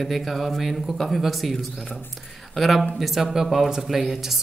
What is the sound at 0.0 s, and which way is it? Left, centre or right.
Speech, centre.